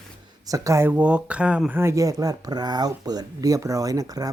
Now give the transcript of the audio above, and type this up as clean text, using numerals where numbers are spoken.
สกายวอล์กข้าม5แยกลาดพร้าวเปิดเรียบร้อยนะครับ